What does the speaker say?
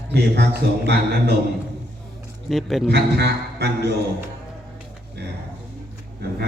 ที่พักสงฆ์บ้านละลม นี่เป็น พัทธปัญโย นะ พระ